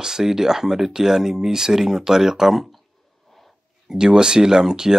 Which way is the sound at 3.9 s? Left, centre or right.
Centre.